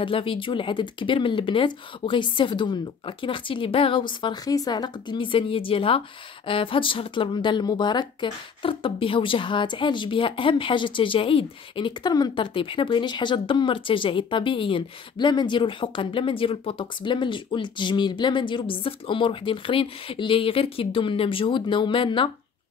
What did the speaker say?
هاد la vidéo لعدد كبير من البنات وغيستافدوا منه. راه كاين أختي اللي باغا وصفه رخيصة على قد الميزانية ديالها في هاد شهر رمضان المبارك، ترطب بها وجهها، تعالج بها. اهم حاجة التجاعيد، يعني أكثر من الترطيب، حنا بغينا شي حاجة تدمر التجاعيد طبيعيا، بلا ما نديروا الحقن، بلا ما نديروا البوتوكس، بلا ما نلجؤوا للتجميل، بلا ما نديروا بزاف الأمور وحدين اخرين اللي غير كيدوا منا مجهودنا ومالنا.